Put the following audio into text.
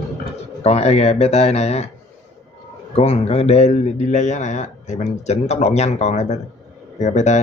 Còn EGPT này á, của cái delay này á, thì mình chỉnh tốc độ nhanh, còn EGPT.